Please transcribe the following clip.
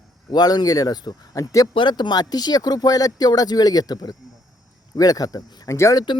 वाळून गेलेला असतो आणि ते परत मातीशी एकरूप व्हायला तेवढाच वेळ घेतं, परत वेळ खातं. आणि ज्यावेळी तुम्ही